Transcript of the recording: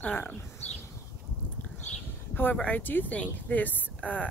However, I do think this